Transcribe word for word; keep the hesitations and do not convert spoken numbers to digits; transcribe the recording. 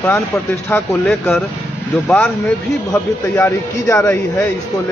प्राण प्रतिष्ठा को लेकर जो बाढ़ में भी भव्य तैयारी की जा रही है, इसको।